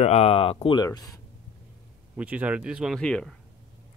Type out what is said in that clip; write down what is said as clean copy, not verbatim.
Coolers, which are this one here.